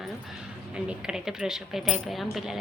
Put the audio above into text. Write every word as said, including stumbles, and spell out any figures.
And ఇక్కడైతే fresh up అయితే అయిపోయాం. పిల్లలు.